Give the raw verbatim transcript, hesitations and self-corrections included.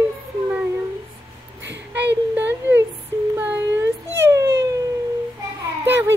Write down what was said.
Smiles. I love your smiles. Yay! That was